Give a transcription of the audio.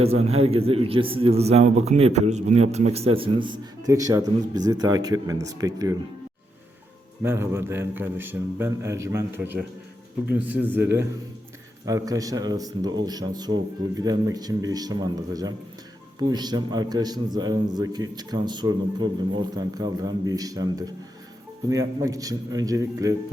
Yazan herkese ücretsiz yıldızname bakımı yapıyoruz. Bunu yaptırmak isterseniz tek şartımız bizi takip etmeniz. Bekliyorum. Merhaba değerli kardeşlerim. Ben Ercüment Hoca. Bugün sizlere arkadaşlar arasında oluşan soğukluğu gidermek için bir işlem anlatacağım. Bu işlem arkadaşınızla aranızdaki çıkan sorunu, problemi ortadan kaldıran bir işlemdir. Bunu yapmak için öncelikle